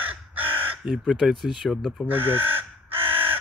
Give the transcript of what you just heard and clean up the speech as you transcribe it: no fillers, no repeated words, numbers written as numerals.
И пытается еще одна помогать.